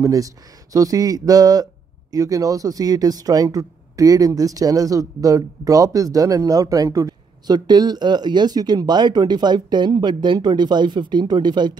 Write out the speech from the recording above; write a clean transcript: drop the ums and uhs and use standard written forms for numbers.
Minutes. So see, you can also see it is trying to trade in this channel. So the drop is done and now trying to, so till yes, you can buy 25.10, but then 25.15, 25.